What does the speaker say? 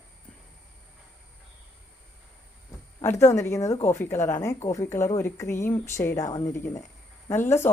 അടുത്ത് വന്നിരിക്കുന്നത് കോഫി കളറാണ്. കോഫി കളർ ഒരു ക്രീം ഷെയ്ഡാണ് വന്നിരിക്കുന്നത്. നല്ല.